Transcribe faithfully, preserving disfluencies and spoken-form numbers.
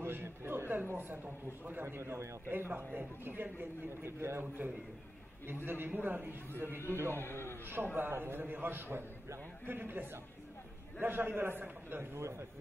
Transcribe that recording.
Totalement Saint-Antos, regardez bien, El Martel qui vient de gagner le prix de à Auteuil. Et vous avez Moulin Riche, vous avez Dedans, Chambard et vous avez Rushwell. Que du classique. Là, j'arrive à la cinquante-neuf.